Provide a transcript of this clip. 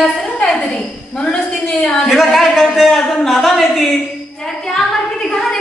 असेल ना काहीतरी, म्हणूनच तिने तिला काय कळतंय, अजून नादान आहे ती. ते आम्हाला किती घाण.